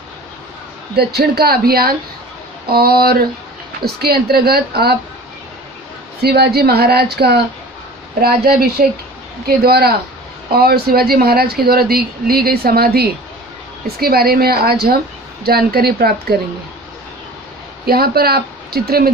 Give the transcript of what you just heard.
दक्षिण का अभियान और उसके अंतर्गत आप शिवाजी महाराज का राजाभिषेक के द्वारा और शिवाजी महाराज के द्वारा ली गई समाधि, इसके बारे में आज हम जानकारी प्राप्त करेंगे। यहाँ पर आप चित्र में।